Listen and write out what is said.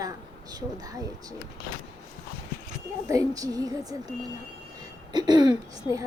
शोधायचे. या ताईंची ही गझल तुम्हाला स्नेहा.